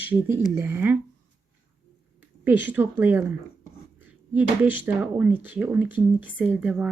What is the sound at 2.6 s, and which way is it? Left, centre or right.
Speech, centre.